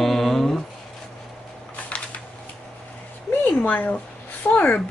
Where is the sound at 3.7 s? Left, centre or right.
Left.